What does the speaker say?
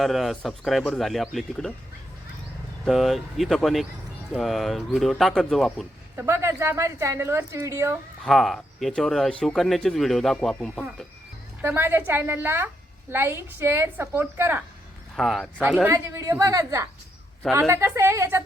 Subscriber झाले आपले तिकडं, तर इथं पण एक व्हिडिओ टाकत जाऊ आपण. तर बघा जा माझ्या चॅनलवरचे व्हिडिओ. हा, याच्यावर शिवकन्याचेच व्हिडिओ दाखवू आपण फक्त. तर माझ्या चॅनलला like, share, support करा. हा. चालेल. आणि माझे व्हिडिओ बघत जा. चालेल. आता कसं आहे याच्यात.